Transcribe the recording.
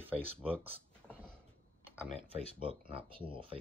Facebooks. I meant Facebook, not plural.